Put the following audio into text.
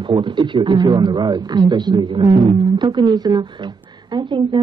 Important if you're on the road, especially. 特にその I think.